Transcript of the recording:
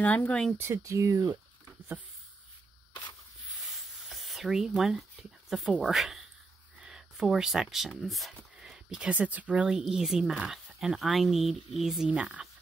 And I'm going to do the 3, 1, 2, the 4 sections because it's really easy math and I need easy math.